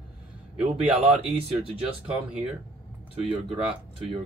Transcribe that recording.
It will be a lot easier to just come here to your